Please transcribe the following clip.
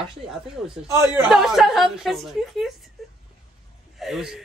Actually, I think it was just. Oh, you're hot. No, shut up, because you It was.